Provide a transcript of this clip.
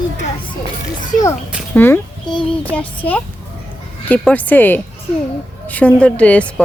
কি পরছে? সুন্দর ড্রেস।